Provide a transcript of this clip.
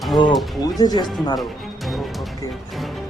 ఓ, పూజ చేస్తున్నారు. ఓకే.